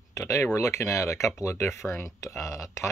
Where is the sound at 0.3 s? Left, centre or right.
Left.